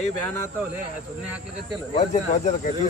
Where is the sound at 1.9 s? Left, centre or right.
Left.